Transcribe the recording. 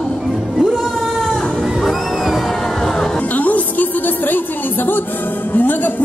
Ура! Амурский судостроительный завод.